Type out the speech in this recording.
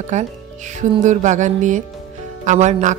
সকাল সুন্দর বাগান নিয়ে আমার না।